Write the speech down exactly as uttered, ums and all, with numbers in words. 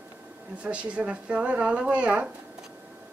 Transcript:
And so she's gonna fill it all the way up.